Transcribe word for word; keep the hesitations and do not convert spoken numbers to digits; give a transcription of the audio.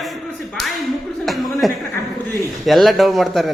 ಮುಕ್ಕಳಿಸಿ, ಬಾಯಿ ಮುಕ್ಕಳಿಸಿ ನನ್ನ ಮಗನ ಎಕರೆ ಕಾಫಿ ಕುಡ್ದಿದ್ದೀನಿ. ಎಲ್ಲ ಡೌ ಮಾಡ್ತಾರೆ.